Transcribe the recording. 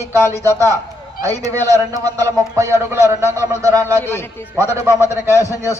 కాళీ జత 5230 అడుగుల 2 అంగుళముల దూరాన్ని లాగి మొదటి బహుమతిని కైవసం.